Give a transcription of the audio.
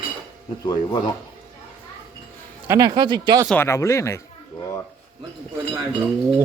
มันสวยอยู่บ่เนาะ อันนั้นเขาสิเจาะสอดเอาไปเลยไหน สอด มันสิเปิดง่ายบ่ โอ้